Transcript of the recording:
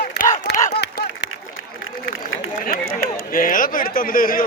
ഏതാ എടുത്തു വന്നിട്ട്.